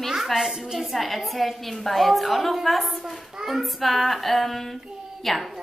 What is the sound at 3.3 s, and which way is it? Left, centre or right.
Speech, centre.